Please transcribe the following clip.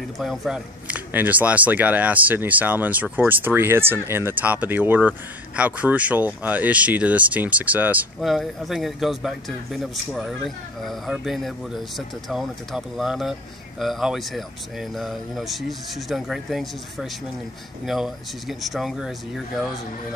To play on Friday. And just lastly, got to ask, Sydney Salmons records 3 hits in the top of the order. How crucial is she to this team's success? Well, I think it goes back to being able to score early. Her being able to set the tone at the top of the lineup always helps. And, you know, she's done great things as a freshman, and, you know, she's getting stronger as the year goes, and